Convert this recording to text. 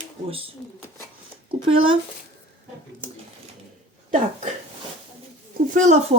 Ось. Купила. Так. Купила.